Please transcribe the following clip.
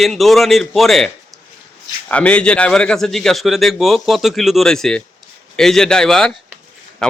দৌড়ানির পরে আমি এই যে ড্রাইভারের কাছে জিজ্ঞাসা করে দেখব কত কিলো দৌড়াইছে। এই যে ড্রাইভার।